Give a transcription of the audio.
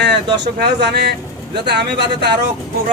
দর্শক ভাইও জানে, যাতে আমি বাদে তো আরো।